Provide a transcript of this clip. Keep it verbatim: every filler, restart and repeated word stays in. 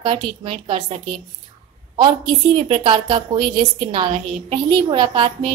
का ट्रीटमेंट कर सके और किसी भी प्रकार का कोई रिस्क ना रहे। पहली मुलाकात में।